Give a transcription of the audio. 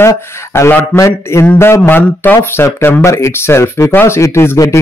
the allotment in the month of September itself, because it is getting